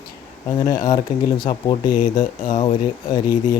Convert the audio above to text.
അങ്ങനെ ആർക്കെങ്കിലും സപ്പോർട്ട് ചെയ്ത് ആ ഒരു രീതിയിൽ.